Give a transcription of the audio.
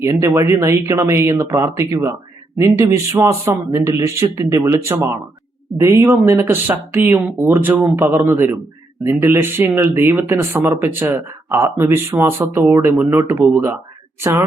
എന്റെ വഴി നയിക്കണമേ എന്ന് പ്രാർത്ഥിക്കുക. നിന്റെ വിശ്വാസം നിന്റെ ലക്ഷ്യത്തിന്റെ വെളിച്ചമാണ്. ദൈവം നിനക്ക് ശക്തിയും ഊർജവും പകർന്നു തരും. നിന്റെ ലക്ഷ്യങ്ങൾ ദൈവത്തിന് സമർപ്പിച്ച് ആത്മവിശ്വാസത്തോടെ മുന്നോട്ട് പോവുക.